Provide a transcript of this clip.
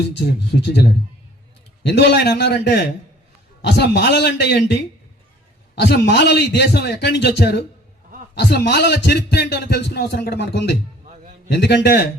సృష్టించలేడు. ఎందువల్ల ఆయన అన్నారంటే, అసలు మాలలంటే ఏంటి, అసలు మాలలు ఈ దేశంలో ఎక్కడి నుంచి వచ్చారు, అసలు మాలల చరిత్ర ఏంటో అని తెలుసుకునే అవసరం కూడా మనకుంది. ఎందుకంటే